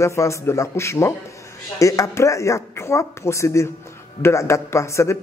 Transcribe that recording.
Phase de l'accouchement. Et après, il y a trois procédés de la GATPA. C'est-à-dire